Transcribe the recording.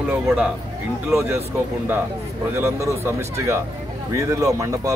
కూడా ఇంట్లో చేసుకోకుండా ప్రజలందరూ సమిష్టిగా వీధిలో మండపాలు.